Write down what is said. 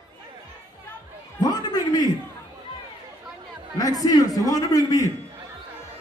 Want to bring me in? Like seriously, want to bring me in?